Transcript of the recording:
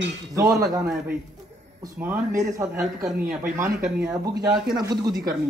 जोर लगाना है भाई। उस्मान मेरे साथ हेल्प करनी है, बेईमानी करनी है, अब्बू की जाके ना गुदगुदी करनी।